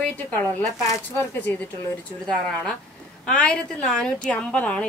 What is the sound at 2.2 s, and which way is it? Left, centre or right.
A woman's voice, centre.